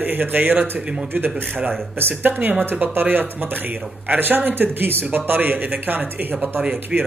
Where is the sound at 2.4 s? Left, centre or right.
Right.